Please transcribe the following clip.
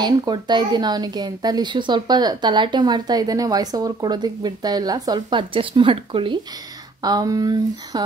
ಏನು ಕೊಡ್ತಾ ಇದ್ದೀನಿ ಅವನಿಗೆ ಅಂತ. ಲಿಶು ಸ್ವಲ್ಪ ತಲಾಟೆ ಮಾಡ್ತಾ ಇದ್ದಾನೆ, ವಾಯ್ಸ್ ಓವರ್ ಕೊಡೋದಕ್ಕೆ ಬಿಡ್ತಾ ಇಲ್ಲ, ಸ್ವಲ್ಪ ಅಡ್ಜಸ್ಟ್ ಮಾಡ್ಕೊಳ್ಳಿ.